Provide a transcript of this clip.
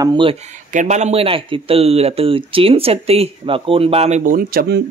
50. Kèn 350 này thì từ 9 cm và côn 34.